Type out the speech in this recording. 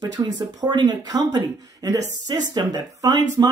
Between supporting a company and a system that finds my